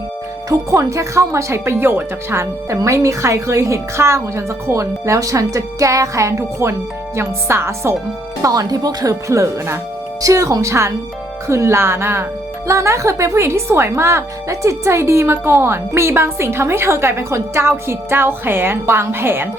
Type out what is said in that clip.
ทุกคนแค่เข้ามาใช้ประโยชน์จากฉัน แต่ไม่มีใครเคยเห็นค่าของฉันสักคน แล้วฉันจะแก้แค้นทุกคนอย่างสาสม ตอนที่พวกเธอเผลอนะ ชื่อของฉันคือลาน่า ลาน่าเคยเป็นผู้หญิงที่สวยมาก และจิตใจดีมาก่อน มีบางสิ่งทำให้เธอกลายเป็นคนเจ้าคิดเจ้าแค้น วางแผน